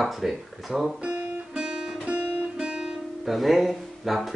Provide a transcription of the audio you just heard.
플랫. 그래서 그 다음에 라.